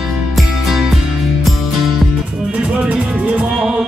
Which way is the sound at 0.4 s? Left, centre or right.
Centre.